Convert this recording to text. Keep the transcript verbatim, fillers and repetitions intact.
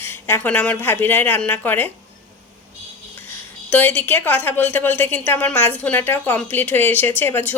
এখন আমার ভাবিরাই রান্না করে। তো এদিকে কথা বলতে বলতে কিন্তু আমার মাছ ভুনাটাও কমপ্লিট হয়ে এসেছে। এবার।